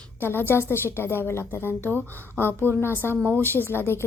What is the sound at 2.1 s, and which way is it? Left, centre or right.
Speech, right.